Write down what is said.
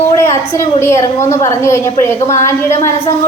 കൂടെ അച്ഛനും കൂടി ഇറങ്ങുമെന്ന് പറഞ്ഞു കഴിഞ്ഞപ്പോഴേക്കും ആന്റിയുടെ മനസ്സങ്ങോട്ട്.